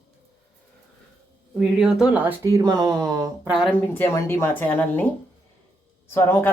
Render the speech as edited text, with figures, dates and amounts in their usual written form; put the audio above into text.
వీడియోతో last year మనం ప్రారంభించామండి మా ఛానల్ని. స్వరం.